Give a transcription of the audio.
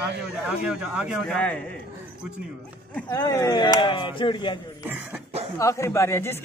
आगे हो जा, आगे हो जा, आगे हो जा। कुछ नहीं हुआ। छूट गया, छूट गया। आखिरी बार है जिस।